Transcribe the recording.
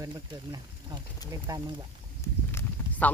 มันเกิดมันนะ เอาเลขตามมึงบ่